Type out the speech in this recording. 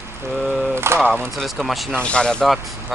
Da, am înțeles că mașina în care a dat.